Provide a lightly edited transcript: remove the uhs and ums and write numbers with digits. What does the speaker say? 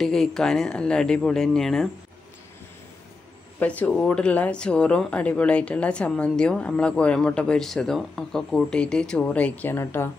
കഴിക്കാൻ നല്ല അടിപൊളി തന്നെയാണ്. ഇപ്പം ചൂടുള്ള ചോറും അടിപൊളിയായിട്ടുള്ള ചമ്മന്തിയും നമ്മളെ കോഴിമുട്ട പൊരിച്ചതും ഒക്കെ കൂട്ടിയിട്ട് ചോറ് കഴിക്കുകയാണ് കേട്ടോ.